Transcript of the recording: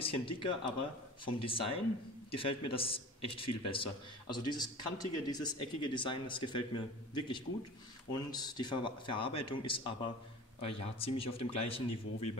Bisschen dicker, aber vom Design gefällt mir das echt viel besser. Also dieses kantige, dieses eckige Design, das gefällt mir wirklich gut und die Verarbeitung ist aber ja, ziemlich auf dem gleichen Niveau wie